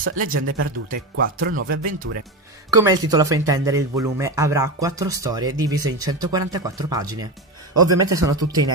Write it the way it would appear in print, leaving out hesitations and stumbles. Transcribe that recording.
Leggende perdute, 4 nuove avventure. Come il titolo fa intendere, il volume avrà 4 storie divise in 144 pagine. Ovviamente sono tutte in